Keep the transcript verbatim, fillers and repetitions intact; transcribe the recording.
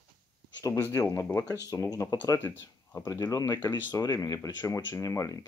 Чтобы сделано было качественно, нужно потратить определенное количество времени, причем очень немаленькое.